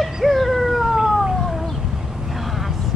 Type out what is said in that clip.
Girl. Yes.